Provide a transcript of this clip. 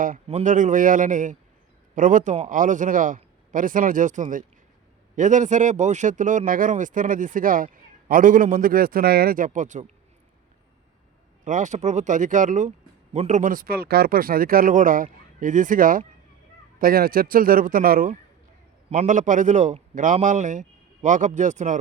ముందడుగులు వేయాలని ప్రభుత్వం ఆలోచనగా పరిశీలన చేస్తుంది. ఏదైనా సరే భవిష్యత్తులో నగరం విస్తరణ దిశగా అడుగులు ముందుకు వేస్తున్నాయని చెప్పొచ్చు. రాష్ట్ర ప్రభుత్వ అధికారులు, గుంటూరు మున్సిపల్ కార్పొరేషన్ అధికారులు కూడా ఈ దిశగా తగిన చర్చలు జరుపుతున్నారు. మండల పరిధిలో గ్రామాలని వాకప్ చేస్తున్నారు.